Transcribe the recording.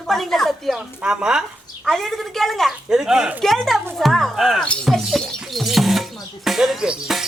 பண்ணீங்களா சத்தியம்? ஆமா. அது எதுக்குன்னு கேளுங்க. எதுக்கு? கேளுடா புதுசா. எதுக்கு?